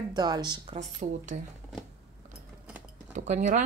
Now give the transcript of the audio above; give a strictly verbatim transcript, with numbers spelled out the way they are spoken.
Дальше красоты. Только не раньше.